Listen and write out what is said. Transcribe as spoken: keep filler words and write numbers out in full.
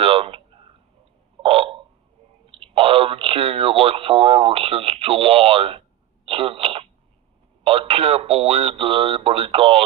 Uh, I haven't seen you like forever since July. Since I can't believe that anybody got.